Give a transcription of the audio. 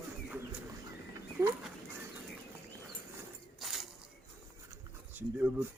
Şimdi öbür.